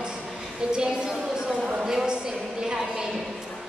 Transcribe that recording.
The danger was over. They were safe. They had made it.